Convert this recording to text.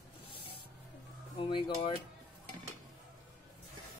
Oh my God.